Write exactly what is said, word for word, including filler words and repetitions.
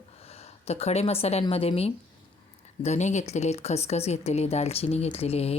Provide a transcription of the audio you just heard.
तर खडे मसाल्यांमध्ये मी धने घेतलेले आहेत, खसखस घेतलेली, दालचिनी घेतलेली आहे.